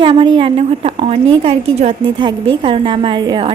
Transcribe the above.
আমার এই রান্নাঘরটা অনেক আর কি যত্নে থাকবে, কারণ আমার।